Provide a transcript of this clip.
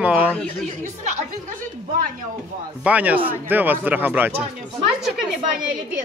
Юстина, а підкажіть, баня у вас? Баня, де у вас, дорога братья? С мальчиками баня или без?